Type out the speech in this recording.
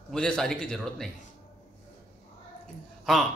मुझे शादी की जरूरत नहीं है। हाँ।